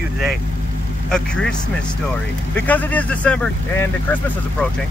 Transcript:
You today a Christmas story. Because it is December and the Christmas is approaching.